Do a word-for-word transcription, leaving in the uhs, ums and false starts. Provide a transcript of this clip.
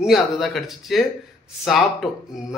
இங்கே அதுதான் கிடச்சிச்சு, சாப்பிட்டோம்.